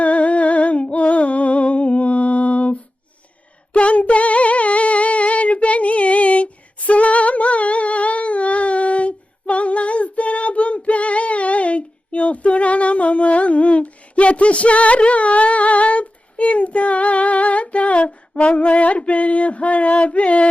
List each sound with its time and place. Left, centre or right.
0.0 s music: left
3.7 s female singing: left